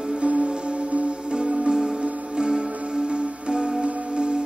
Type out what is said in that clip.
(no speech)